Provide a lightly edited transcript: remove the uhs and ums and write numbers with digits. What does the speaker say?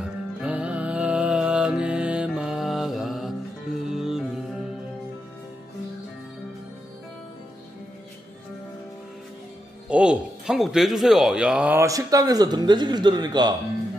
사랑의 마음을. 오, 한 곡 더 해주세요. 야, 식당에서 등대지기를 들으니까.